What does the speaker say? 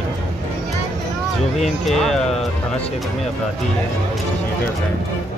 जो भी इनके थाना क्षेत्र में अपराधी हैं, लीडर्स हैं।